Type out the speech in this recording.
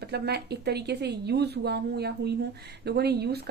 मतलब मैं एक तरीके से यूज हुआ हूँ या हुई हूँ, लोगों ने यूज।